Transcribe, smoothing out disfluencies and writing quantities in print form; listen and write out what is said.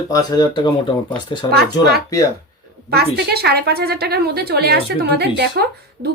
5,000 টাকা মোটামুটি, 5 থেকে 5.5 জোড়া পেয়ার। 5 থেকে 5,500 টাকার মধ্যে চলে আসছে তোমাদের। দেখো, দু।